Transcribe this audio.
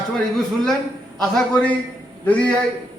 Customer review শুনলেন, আশা করি যদি।